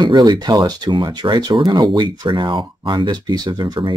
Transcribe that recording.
Really tell us too much, right? So we're going to wait for now on this piece of information.